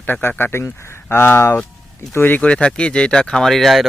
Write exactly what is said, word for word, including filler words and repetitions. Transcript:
একটা কাটিং তৈরি করে থাকি, যেটা খামারিরা।